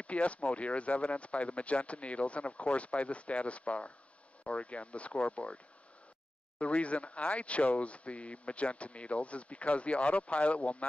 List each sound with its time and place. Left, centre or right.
0.0 s speech: left
6.6 s speech: left